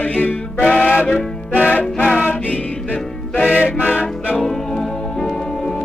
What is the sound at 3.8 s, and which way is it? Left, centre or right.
Music, left.